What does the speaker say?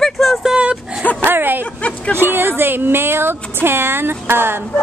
Close up. All right, he is a male tan.